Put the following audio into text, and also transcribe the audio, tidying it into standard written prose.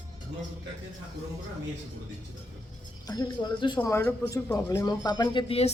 আসলে বলো তো, সময়েরও প্রচুর প্রবলেম। ও পাপানকে দিয়ে।